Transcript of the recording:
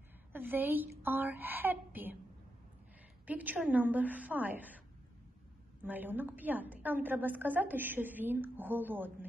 They are happy. Picture number 5. Малюнок п'ятий. Нам треба сказати, що він голодний.